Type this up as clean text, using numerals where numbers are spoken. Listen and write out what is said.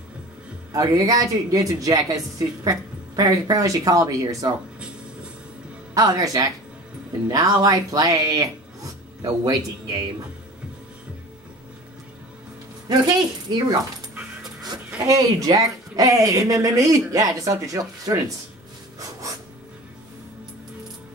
Okay, you got to get to Jack, as apparently she called me here, so. Oh, there's Jack. And now I play the waiting game. Okay, here we go. Hey, Jack. Hey, me? Yeah, just helped your students.